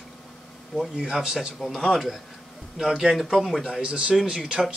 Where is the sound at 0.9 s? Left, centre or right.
Centre.